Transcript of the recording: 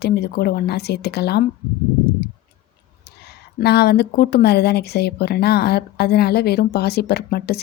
இது கூட ஒன்றா சேர்த்துக்கலாம். நான் வந்து கூட்டு மாதிரி தான் இன்றைக்கி செய்ய போகிறேன்னா, அதனால் வெறும் பாசிப்பருப்பு மட்டும்.